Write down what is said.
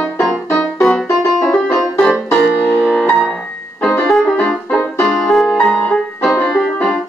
(no speech)